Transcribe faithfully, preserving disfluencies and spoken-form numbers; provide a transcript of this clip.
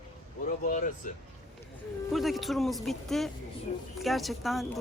Ora arası. Buradaki turumuz bitti. Gerçekten.